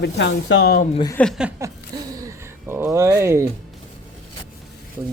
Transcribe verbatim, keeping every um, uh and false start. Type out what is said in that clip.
เป็นช่างซ่อม โอ้ย